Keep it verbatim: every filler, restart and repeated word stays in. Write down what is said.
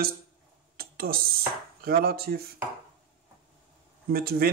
Ist das relativ mit wenig.